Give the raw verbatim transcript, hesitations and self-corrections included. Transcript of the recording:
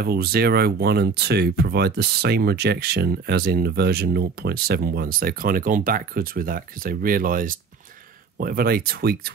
Level zero, one and two provide the same rejection as in the version zero point seven one. So they've kind of gone backwards with that because they realized whatever they tweaked.